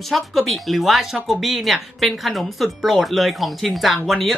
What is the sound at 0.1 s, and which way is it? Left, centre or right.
Speech, centre.